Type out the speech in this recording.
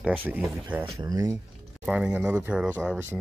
That's an easy pass for me. Finding another pair of those Iverson.